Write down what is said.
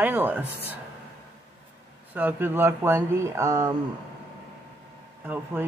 Finalists. So good luck, Wendy. Hopefully.